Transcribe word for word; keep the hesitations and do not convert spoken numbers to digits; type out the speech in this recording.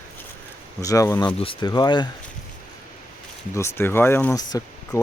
Вже вона достигає. Достигає у нас ця.